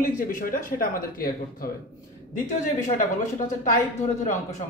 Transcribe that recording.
যে বিষয়টা সেটা আমাদের ক্লিয়ার করতে হবে। দ্বিতীয় যে বিষয়টা বলবো সেটা হচ্ছে টাইপ ধরে ধরে অঙ্ক।